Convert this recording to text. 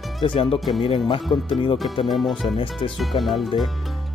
Deseando que miren más contenido que tenemos en este su canal de